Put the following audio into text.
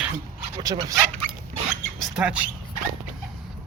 Bo trzeba wstać.